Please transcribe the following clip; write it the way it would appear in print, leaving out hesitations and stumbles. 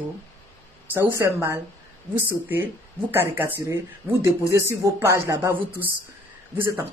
Ça vous fait mal, vous sautez, vous caricaturez, vous déposez sur vos pages là-bas, vous tous. Vous êtes en